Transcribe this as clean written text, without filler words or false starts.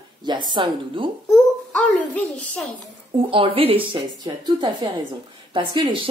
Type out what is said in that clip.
Il y a 5 doudous. Ou enlever les chaises. Ou enlever les chaises, tu as tout à fait raison. Parce que les chaises,